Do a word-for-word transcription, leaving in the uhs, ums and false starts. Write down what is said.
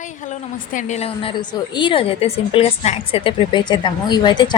Hi, hello, నమస్తే అండి. ఎలా ఉన్నారు? సో ఈ రోజు అయితే సింపుల్గా స్నాక్స్ అయితే ప్రిపేర్ చేద్దాము. ఇవైతే.